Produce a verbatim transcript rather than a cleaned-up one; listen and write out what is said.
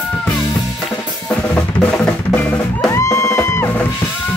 (no speech)